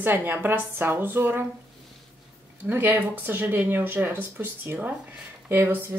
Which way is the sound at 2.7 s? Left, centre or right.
Right.